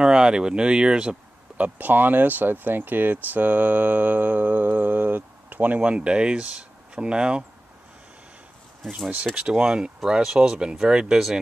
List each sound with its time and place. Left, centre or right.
0.0 s speech: centre
1.6 s speech: right
5.8 s speech: right
9.3 s speech: centre